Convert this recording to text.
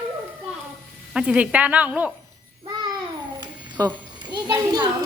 มันสิถึกตาน้องลูก โอ้ นี่จังดี